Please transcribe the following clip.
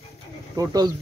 Total.